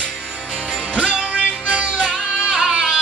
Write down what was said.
Blurring the